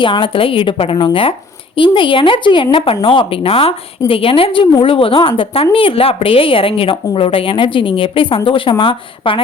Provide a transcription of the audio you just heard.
தியானத்தில் ஈடுபடணுங்க. இந்த எனர்ஜி என்ன பண்ணும் அப்படின்னா, இந்த எனர்ஜி முழுவதும் அந்த தண்ணீரில் அப்படியே இறங்கிடும். உங்களோட எனர்ஜி நீங்கள் எப்படி சந்தோஷமாக பண